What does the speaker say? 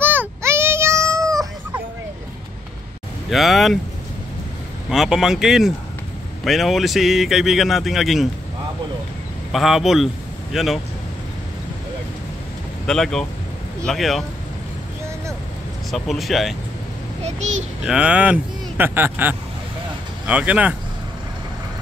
Yan. Mga pamangkin. May nahuli si kaibigan nating aging. Pahabol, oh. Pahabol. Yan oh. Dalag oh. Laki oh. Sa pool siya eh. Ready. Yan. Okay na.